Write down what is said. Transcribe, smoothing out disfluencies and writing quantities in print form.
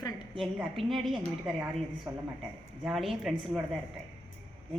எங்கள் பின்னாடி எங்கள் வீட்டுக்காரர் யாரும் எதுவும் சொல்ல மாட்டார். ஜாலியாக ஃப்ரெண்ட்ஸுங்களோட தான் இருப்பேன்.